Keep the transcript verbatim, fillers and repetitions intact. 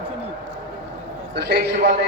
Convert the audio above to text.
তো সেই সুবাদে।